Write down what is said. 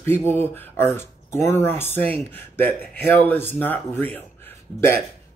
People are going around saying that hell is not real, that